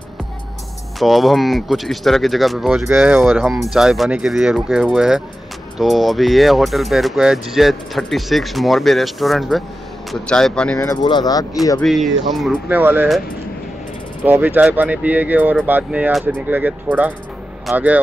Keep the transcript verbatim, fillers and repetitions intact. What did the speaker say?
तो अब हम कुछ इस तरह की जगह पे पहुंच गए हैं और हम चाय पानी के लिए रुके हुए हैं। तो अभी ये होटल पे रुके हैं जीजे thirty six Morbi restaurant पे। तो चाय पानी मैंने बोला था कि अभी हम रुकने वाले हैं, तो अभी चाय पानी पिएंगे और बाद में यहाँ से निकलेंगे थोड़ा आगे।